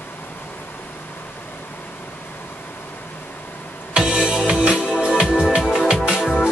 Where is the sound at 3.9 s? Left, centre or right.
Centre.